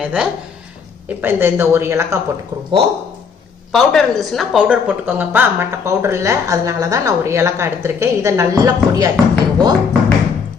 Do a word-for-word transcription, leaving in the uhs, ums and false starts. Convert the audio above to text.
இதை இப்போ இந்த இந்த ஒரு ஏலக்காய் போட்டுக்கிடுவோம். பவுடர் இருந்துச்சுன்னா பவுடர் போட்டுக்கோங்கப்பா. அம்மாட்ட பவுடர் இல்லை, அதனால தான் நான் ஒரு ஏலக்காய் எடுத்திருக்கேன். இதை நல்லா பொடியாக்கிடுவோம்.